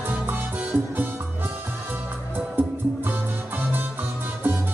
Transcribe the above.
(no speech)